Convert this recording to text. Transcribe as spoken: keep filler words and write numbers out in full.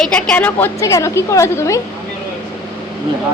এটা কেন করছে, কেন কি করেছো তুমি?